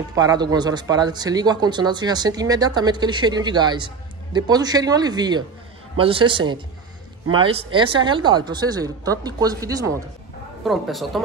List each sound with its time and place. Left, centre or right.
0.1 s speech: centre
10.6 s a woman's voice: centre